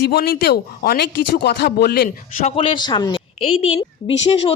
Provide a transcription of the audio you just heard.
জীবনীতেও অনেক কিছু কথা বললেন সকলের সামনে। এই দিন বিশেষ।